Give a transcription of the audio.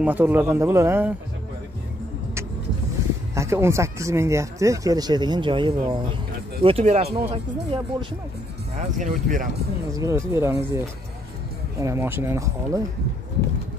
Motorlardan-da bular, ha? Aka 18 ming deyapti, kelishadigan joyi bor. O'tib berasizmi 18 dan yo bo'lishimi aka? Ha, ozgina o'tib beramiz. Ozgina o'tib beramiz deyapti. Mana mashinani holi.